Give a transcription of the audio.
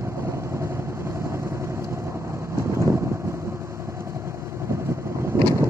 (no speech)